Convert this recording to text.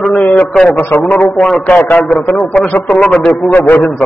యొక్క ఒక సగుణ రూపం యొక్క ఏకాగ్రతని ఉపనిషత్తుల్లో పెద్ద ఎక్కువగా బోధించరు.